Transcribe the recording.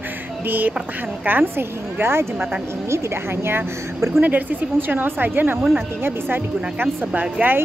Dipertahankan sehingga jembatan ini tidak hanya berguna dari sisi fungsional saja, namun nantinya bisa digunakan sebagai